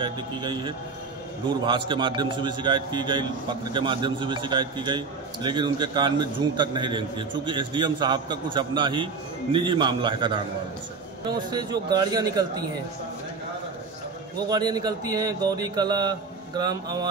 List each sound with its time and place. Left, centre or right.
0.0 s a man's voice: centre
14.5 s a man's voice: centre